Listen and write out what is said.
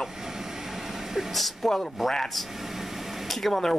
Spoiled little brats. Kick them on their